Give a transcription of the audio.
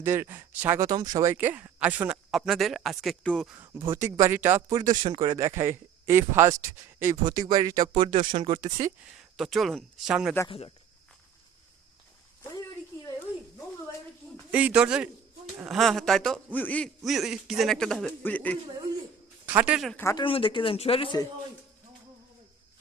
স্বাগতম সবাইকে। আসুন আপনাদের আজকে একটু ভৌতিক বাড়িটা পরিদর্শন করে দেখাই। এই ফার্স্ট এই ভৌতিক বাড়িটা পরিদর্শন করতেছি, তো চলুন সামনে দেখা যাক। এই দরজা, হ্যাঁ হ্যাঁ তাই তো, ওই ওই ওই ওই কি যেন একটা দেখা যায়, ওই খাটের মধ্যে কে যেন শুয়ে রয়েছে।